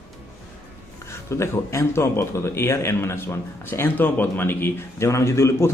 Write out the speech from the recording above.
তো দেখো, এনতম পদ কত? ARn -1। আচ্ছা, এনতম পদ মানে কি? যেমন আমি যদি বলি প্রথম